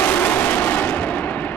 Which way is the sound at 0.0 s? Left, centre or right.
Left.